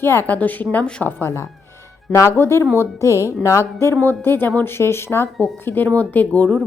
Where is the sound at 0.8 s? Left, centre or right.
Centre.